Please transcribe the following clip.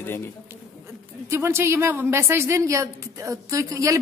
देंगे? तिमन ये मैं मैसेज दिन या तुम।